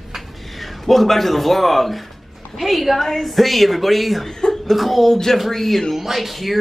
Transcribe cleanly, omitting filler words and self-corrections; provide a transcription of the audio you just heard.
Welcome back to the vlog. Hey, you guys. Hey, everybody. Nicole, Jeffrey, and Mike here.